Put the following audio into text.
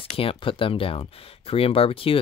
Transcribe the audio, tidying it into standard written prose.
Can't put them down. Korean barbecue.